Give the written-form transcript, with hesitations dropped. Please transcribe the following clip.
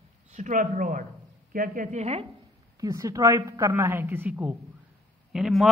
Stripe rod क्या कहते हैं कि स्ट्राइप करना है किसी को, यानी।